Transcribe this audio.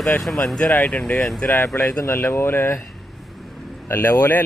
ഏകദേശം 5:30 ആയിട്ടുണ്ട്. 5:30 ആയപ്പോഴേക്കും നല്ലപോലെ.